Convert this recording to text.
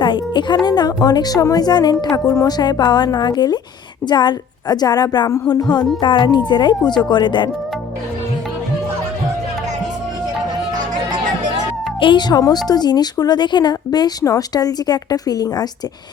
তাই এখানে না অনেক সময় জানেন ঠাকুরমশাই পাওয়া না গেলে যারা ব্রাহ্মণ হন তারা নিজেরাই পুজো করে দেন। এই সমস্ত জিনিসগুলো দেখে না বেশ নস্টালজিক একটা ফিলিং আসছে।